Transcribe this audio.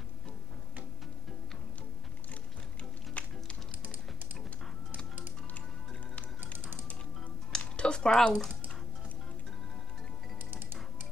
Tough crowd.